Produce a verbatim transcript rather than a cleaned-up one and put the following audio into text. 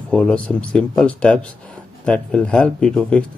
Follow some simple steps that will help you to fix.